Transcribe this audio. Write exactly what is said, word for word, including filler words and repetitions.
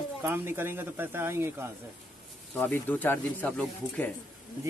काम नहीं करेंगे तो पैसे आएंगे कहाँ से? तो अभी दो चार दिन से आप लोग भूखे हैं। जी।